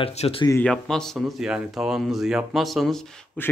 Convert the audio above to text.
Çatıyı yapmazsanız, yani tavanınızı yapmazsanız bu